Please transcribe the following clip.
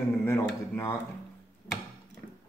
In the middle did not.